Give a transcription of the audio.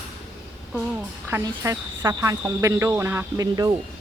โอ้ คันนี้ใช้สะพานของเบนโดนะคะ เบนโด